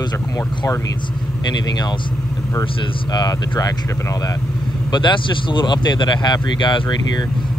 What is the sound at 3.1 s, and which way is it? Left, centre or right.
Speech, left.